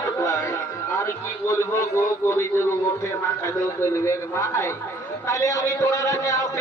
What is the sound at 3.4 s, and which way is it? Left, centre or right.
A man's voice, left.